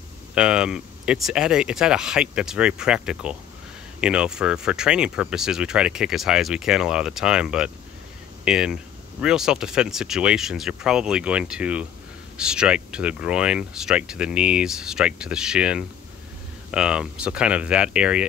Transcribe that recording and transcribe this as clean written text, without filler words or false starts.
It's at a height that's very practical. You know, for training purposes, we try to kick as high as we can a lot of the time, but in real self-defense situations, you're probably going to strike to the groin, strike to the knees, strike to the shin. So kind of that area.